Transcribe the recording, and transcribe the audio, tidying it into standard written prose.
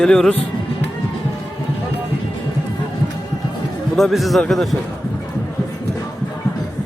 Geliyoruz. Bu da biziz arkadaşlar.